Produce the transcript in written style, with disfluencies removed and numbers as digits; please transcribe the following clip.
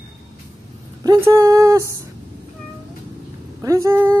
Princess! Princess!